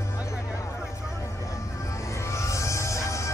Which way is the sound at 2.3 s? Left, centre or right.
Left.